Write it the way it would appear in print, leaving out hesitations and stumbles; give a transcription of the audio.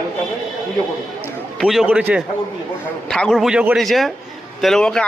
পুজো করেছে, ঠাকুর পুজো করেছে। তাহলে ওকে।